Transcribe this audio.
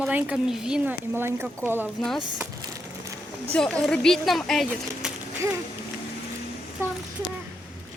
Маленька мівіна і маленька кола в нас. Все, робіть нам edit. Там ще.